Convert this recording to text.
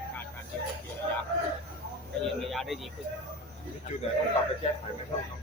การยืนระยะ ก็ยืนระยะได้ดีขึ้น มีจุดไหนต้องกลับไปแก้ไขไหมครับ?